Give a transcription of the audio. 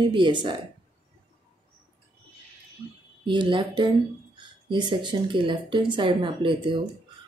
BSI। ये left hand, ये section के left hand side में आप लेते हो।